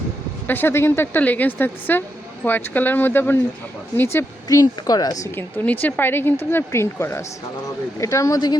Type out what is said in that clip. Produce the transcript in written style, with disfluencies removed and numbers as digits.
এটার সাথে কিন্তু একটা লেগিংস থাকছে হোয়াইট কালারের মধ্যে, আবার নিচে প্রিন্ট করা আছে কিন্তু, নিচের পাইরে কিন্তু আপনার প্রিন্ট করা আছে। কালার হবে। এটার মধ্যে কিন্তু।